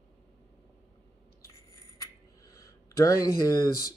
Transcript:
During his